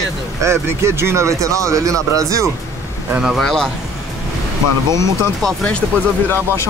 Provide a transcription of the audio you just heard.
É, brinquedo de 1,99 ali na Brasil. É, nós vai lá. Mano, vamos um tanto pra frente, depois eu virar, vou achar.